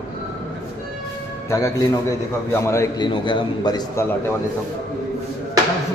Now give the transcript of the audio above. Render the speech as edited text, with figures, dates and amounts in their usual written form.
क्या क्या क्लीन हो गया देखो, अभी हमारा एक क्लीन हो गया, बरिस्ता लाटे वाले सब।